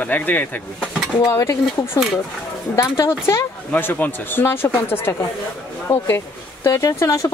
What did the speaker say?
এক জায়গায় থাকবে। ওয়াও, এটা কিন্তু খুব সুন্দর। দামটা হচ্ছে 950। 950 টাকা। ওকে, তো এটা হচ্ছে 950।